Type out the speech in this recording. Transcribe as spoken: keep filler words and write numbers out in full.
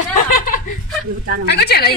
还给我捡了一。